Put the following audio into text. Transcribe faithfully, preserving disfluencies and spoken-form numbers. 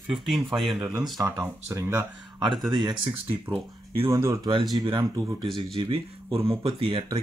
Fifteen five ஹண்ட்ரட்லேருந்து start ஆகும், சரிங்களா? அடுத்தது X sixty bro. இது வந்து ஒரு twelve G B RAM, two fifty six G B, ஒரு முப்பத்தி எட்டரை.